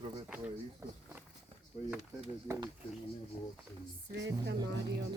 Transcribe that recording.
Utrobe Tvoje Isus, koji je tebe djevice na nebu okrunio. Sveta Marijo,